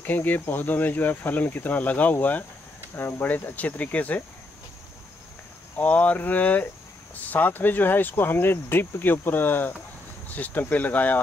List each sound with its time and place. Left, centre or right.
0.0 s speech: left
5.8 s speech: left